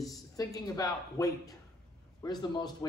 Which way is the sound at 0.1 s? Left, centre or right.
Centre.